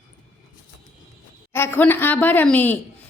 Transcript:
এখন আবার আমি